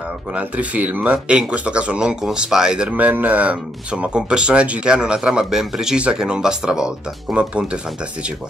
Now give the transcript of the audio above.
con altri film, e in questo caso non con Spider-Man, insomma con personaggi che hanno una trama ben precisa che non va stravolta, come appunto i Fantastici 4.